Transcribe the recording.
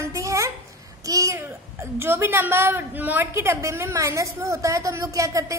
जानते हैं कि जो भी नंबर मॉड के डब्बे में माइनस में होता है तो हम लोग क्या करते